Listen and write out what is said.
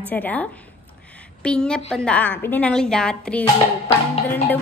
തരാം. പിന്നെ ഇപ്പം എന്താ, പിന്നെ ഞങ്ങൾ രാത്രി ഒരു 12.